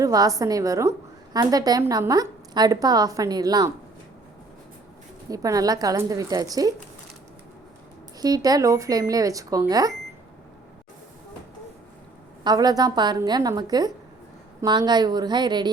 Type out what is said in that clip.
வாசனை வரும். அந்த டைம் நம்ம அடுப்பை ஆஃப் பண்ணிடலாம். இப்போ நல்லா கலந்து விட்டாச்சு. ஹீட்டை லோ ஃப்ளேம்லேயே வச்சுக்கோங்க. அவ்வளோதான் பாருங்கள், நமக்கு மாங்காய் ஊறுகாய் ரெடி.